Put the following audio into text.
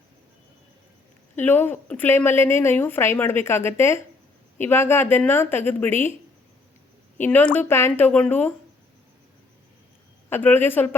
Low ಫ್ಲೇಮಲ್ಲೇ ನೀವು fry ಮಾಡಬೇಕಾಗತ್ತೆ. ಇವಾಗ ಅದನ್ನು ತೆಗೆದುಬಿಡಿ. ಇನ್ನೊಂದು ಪ್ಯಾನ್ ತೊಗೊಂಡು ಅದರೊಳಗೆ ಸ್ವಲ್ಪ